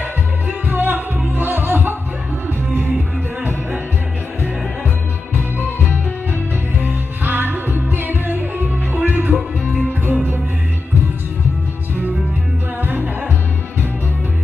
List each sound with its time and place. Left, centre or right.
0.5 s music: right
6.8 s music: right
12.8 s music: right